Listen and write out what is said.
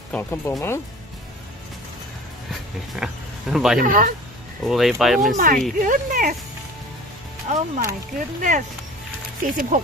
Come, come, Boma. Vitamin, Olay vitamin Oh my C. goodness. Oh my goodness. 46.